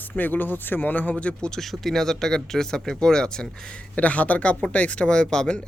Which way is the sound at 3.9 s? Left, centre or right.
Left.